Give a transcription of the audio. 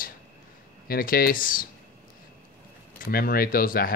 In a case, commemorate those that